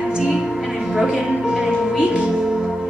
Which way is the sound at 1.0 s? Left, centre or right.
Centre.